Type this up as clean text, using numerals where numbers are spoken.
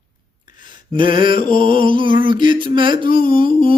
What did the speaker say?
Ne olur gitme dur.